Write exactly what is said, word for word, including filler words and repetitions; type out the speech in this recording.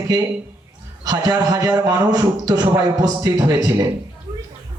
থেকে হাজার হাজার মানুষ উক্ত সভায় উপস্থিত হয়েছিলেন।